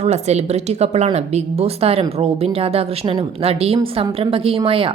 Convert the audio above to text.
celebrity കപ്പിളാണ് big boss താരം Robin രാധാകൃഷ്ണനും നടിയും സംരംഭകയുമായ